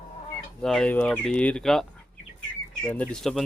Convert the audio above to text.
இவ அப்படி இருக்கா, எந்த டிஸ்டர்பன்ஸ்.